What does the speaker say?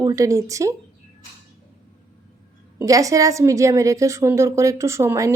উল্টে নিচ্ছি। গ্যাসের আঁচ মিডিয়ামে রেখে সুন্দর করে একটু সময়।